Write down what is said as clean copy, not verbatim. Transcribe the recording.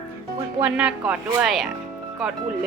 อ้วนๆน่ากอดด้วยอ่ะ กอดอุ่นเลย